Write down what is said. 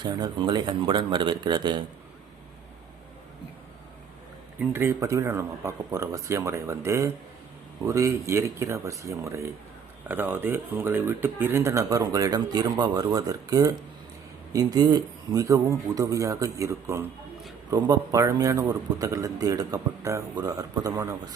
Channel உங்களை அன்புடன் வரவேற்கிறது. இன்றைய பதிவில் நம்ம பார்க்க போகிற வசிய முறை ஒரு எரிக்கிற வசிய முறை. அதாவது உங்களை விட்டு பிரிந்த நபர் உங்களிடம் திரும்ப வருவதற்கு இது மிகவும் உதவியாக இருக்கும். ரொம்ப பழமையான ஒரு புத்தகத்திலிருந்து எடுக்கப்பட்ட ஒரு அற்புதமான வசிய.